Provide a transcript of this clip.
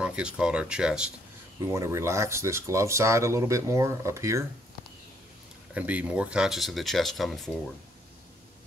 Trunk is called our chest. We want to relax this glove side a little bit more up here and be more conscious of the chest coming forward.